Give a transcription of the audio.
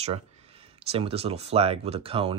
Same with this little flag with a cone.